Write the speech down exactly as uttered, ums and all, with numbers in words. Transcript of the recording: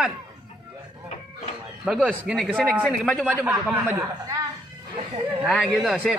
Bagus, gini, ke sini, ke sini, maju, maju, maju, kamu maju. Nah, gitu, sip.